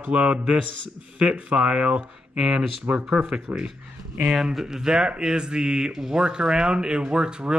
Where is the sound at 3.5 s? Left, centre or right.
Right.